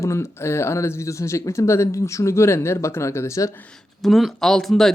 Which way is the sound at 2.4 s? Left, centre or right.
Left.